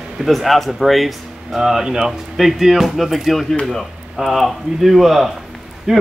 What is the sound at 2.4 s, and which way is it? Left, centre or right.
Speech, centre.